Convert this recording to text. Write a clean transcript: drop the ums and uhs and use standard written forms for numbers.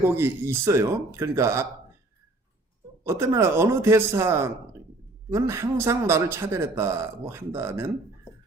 왜곡이 있어요. 그러니까 어떠면 어느 대상은 항상 나를 차별했다고 한다면